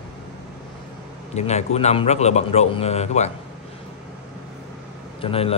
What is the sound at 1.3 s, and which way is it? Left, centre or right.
A man's voice, left.